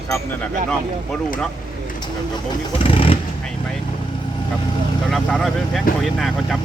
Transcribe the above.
ครับนั่นแหละก็น้องบ่รู้เนาะ ก็บ่มีคนรู้ให้ไป ครับสำหรับสาวน้อยเพชรแพงเขาเห็นหน้าเขาจำ